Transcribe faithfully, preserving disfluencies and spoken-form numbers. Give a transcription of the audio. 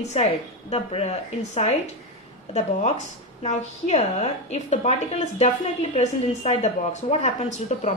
Inside the uh, inside the box. Now here, if the particle is definitely present inside the box, what happens to the probability?